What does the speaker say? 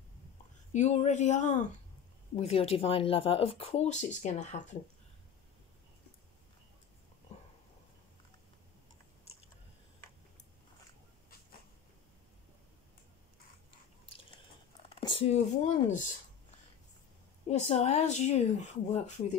You already are with your divine lover. Of course it's going to happen. Two of Wands. Yeah, so as you work through